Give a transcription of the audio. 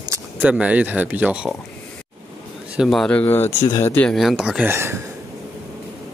再买一台比较好。先把这个机台电源打开。